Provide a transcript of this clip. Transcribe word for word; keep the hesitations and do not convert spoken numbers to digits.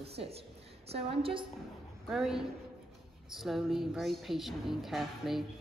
Cyst. So I'm just very slowly, very patiently and carefully.